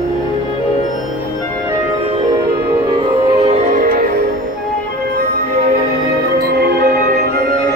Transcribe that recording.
(no speech)